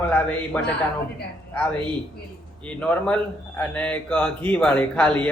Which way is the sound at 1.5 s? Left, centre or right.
Centre.